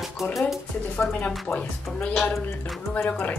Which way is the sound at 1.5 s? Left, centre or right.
Left.